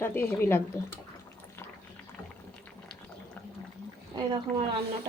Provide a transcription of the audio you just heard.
দিয়ে হেভি লাগতো। এই দেখো আমার রান্নাটা।